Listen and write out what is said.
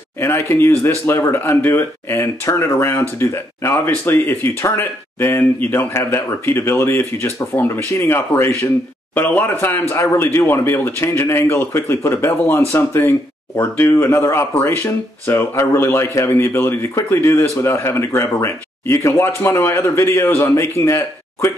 And I can use this lever to undo it and turn it around to do that. Now, obviously, if you turn it, then you don't have that repeatability if you just performed a machining operation. But a lot of times I really do want to be able to change an angle, quickly put a bevel on something, or do another operation. So I really like having the ability to quickly do this without having to grab a wrench. You can watch one of my other videos on making that quick